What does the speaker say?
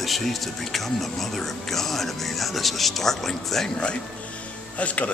She's to become the mother of God. I mean, that is a startling thing, right? That's got